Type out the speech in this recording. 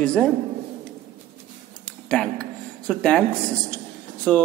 Is a talc. So talc cyst. So